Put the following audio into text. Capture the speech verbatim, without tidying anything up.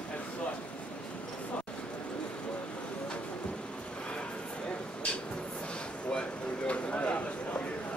What are we doing?